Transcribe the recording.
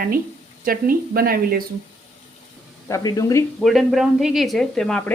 આની ચટણી બનાવી લેશું. તો આપણી ડુંગળી ગોલ્ડન બ્રાઉન થઈ ગઈ છે, તો એમાં આપણે